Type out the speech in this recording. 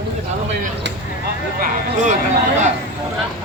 มึงจะถามทำไมเนี่ย